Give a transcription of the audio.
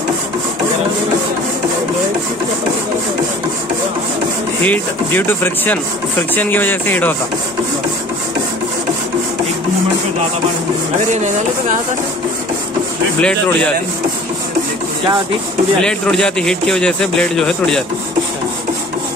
Heat due to friction, friction की वजह से हीट होता। एक मोमेंट पे ज्यादा बार अगर ये नहीं डाले तो क्या होता सर? ब्लेड टूट जाती। क्या होती? ब्लेड टूट जाती, हीट की वजह से ब्लेड जो है टूट जाती।